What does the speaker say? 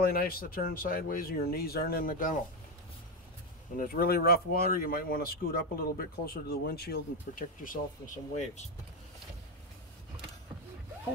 Really nice to turn sideways and your knees aren't in the gunnel. When there's really rough water, you might want to scoot up a little bit closer to the windshield and protect yourself from some waves.